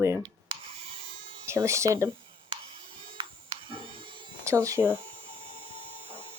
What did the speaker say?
Buyurun. Çalıştırdım. Çalışıyor.